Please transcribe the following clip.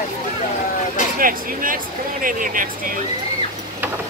Who's next? You next? Come on in here next to you.